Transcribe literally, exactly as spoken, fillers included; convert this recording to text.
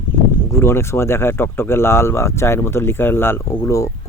গুড় অনেক সময় দেখা যায় টকটকে লাল বা চায়ের মতো লিকারের লাল, ওগুলো।